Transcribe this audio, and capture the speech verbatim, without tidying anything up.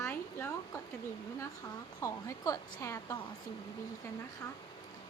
ค์แล้วก็กดกระดิ่งด้วยนะคะ ขอให้กดแชร์ต่อสิ่งดีๆกันนะคะ